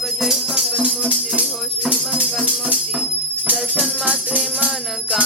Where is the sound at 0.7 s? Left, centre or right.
Right.